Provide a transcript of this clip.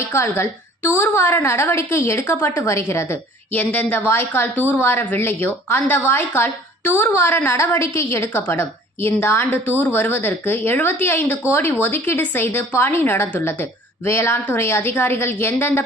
வாய்க்கால்கள் தூர்வார நடவடிக்கை எடுக்கப்பட்டு வருகிறது. எந்தெந்த வாய்க்கால் தூர்வாரவில்லையோ அந்த வாய்க்கால் தூர்வார நடவடிக்கை எடுக்கப்படும். இந்த ஆண்டு தூர் வருவதற்கு 75 கோடி ஒதுக்கீடு செய்து பணி நடந்துள்ளது. வேளாண் துறை அதிகாரிகள் எந்தெந்த